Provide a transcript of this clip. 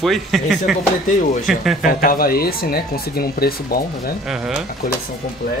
Foi? Esse eu completei hoje, ó. Faltava esse, né? Consegui num preço bom, tá vendo? A coleção completa.